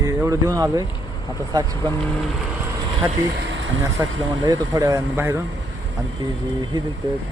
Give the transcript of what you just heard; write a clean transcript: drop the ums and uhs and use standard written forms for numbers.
एवढं देऊन आलो आहे. आता साक्षी पण खाती आणि साक्षीला म्हणलं येतो थोड्या वेळानं बाहेरून. आणि ती जी ही दिलते.